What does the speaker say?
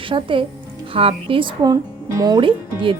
সাথে half teaspoon মৌরি দিয়ে।